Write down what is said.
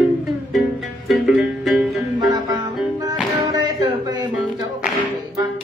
Mà là pa măn na chơ đảy tơ pê mưng châu pê ban.